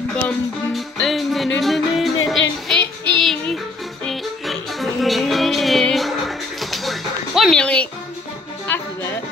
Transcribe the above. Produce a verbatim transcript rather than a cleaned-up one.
One million. After that.